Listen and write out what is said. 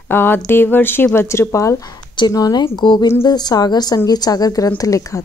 देवर्षि वज्रपाल, जिन्होंने गोविंद सागर संगीत सागर ग्रंथ लिखा।